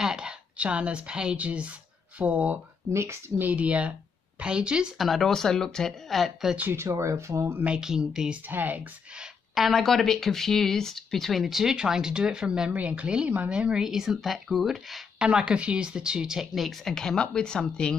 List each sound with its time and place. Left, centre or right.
0.0 s a sound: centre
0.6 s a woman's voice: right
2.9 s speech: right
3.3 s a woman's voice: right
4.9 s speech: centre
6.7 s speech: right
7.8 s speech: centre
8.5 s speech: right
9.6 s speech: centre
11.6 s a woman's voice: centre
13.8 s speech: centre
15.1 s speech: centre
16.8 s speech: centre